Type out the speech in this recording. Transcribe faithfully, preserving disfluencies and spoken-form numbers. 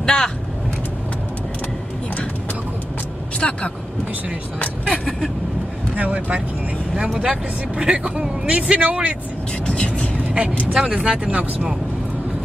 Da. Ima. Kako? Šta kako? Ništa, ništa. Ne, ovo je parking, ne. Znam odakle si preko, nisi na ulici. Ćuti, ćuti. E, samo da znate, mnogo smo.